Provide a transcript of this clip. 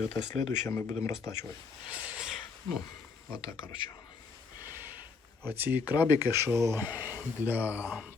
Це слідуще ми будемо розтачувати. Ну, отак, коротше. Оці крабики, що для